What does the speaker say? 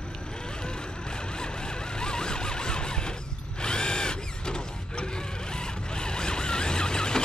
Come on, baby.